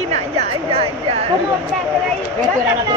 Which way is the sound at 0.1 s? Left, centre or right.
Right.